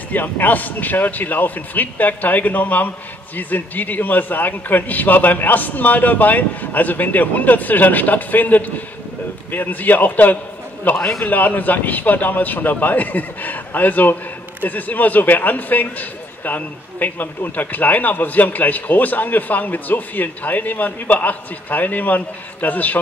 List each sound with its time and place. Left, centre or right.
0.1 s a man's voice: left